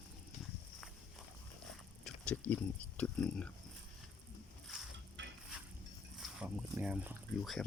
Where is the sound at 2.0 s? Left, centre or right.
Centre.